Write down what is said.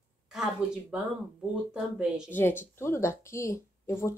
Cabo de bambu também, gente. Gente, tudo daqui eu vou